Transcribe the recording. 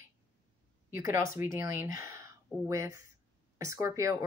You could also be dealing with a Scorpio.